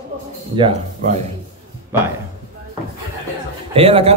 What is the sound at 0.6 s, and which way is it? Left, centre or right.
Speech, centre.